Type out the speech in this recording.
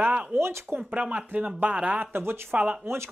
Onde comprar uma trena barata, vou te falar onde que